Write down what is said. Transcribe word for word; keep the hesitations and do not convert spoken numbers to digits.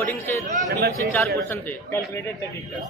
Coding से तीन से चार क्वेश्चन थे। कैलकुलेटेड थे ठीक ठाक।